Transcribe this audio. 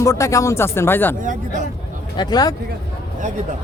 নম্বরটা কেমন চাচ্ছেন ভাইজান? 1 লাখ। একই দাম।